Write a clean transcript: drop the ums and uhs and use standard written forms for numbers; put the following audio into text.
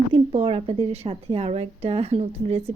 দিন পর আপনাদের সাথে আরও একটা নতুন রেসিপি।